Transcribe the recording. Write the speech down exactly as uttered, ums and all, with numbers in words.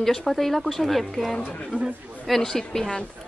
Gyöngyöspatai lakos egyébként? Uh-huh. Ön is itt pihent?